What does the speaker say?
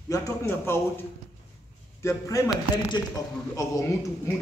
We are talking about the primary heritage of Omuntu.